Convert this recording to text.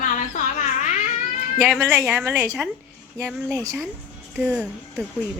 มาแล้วซอยมาแล้ว ยายมันเลยยายมันเลยฉันยายมันเลยฉัน เธอคุย